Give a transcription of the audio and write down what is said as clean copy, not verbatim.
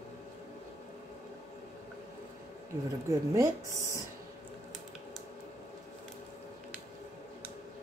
Give it a good mix.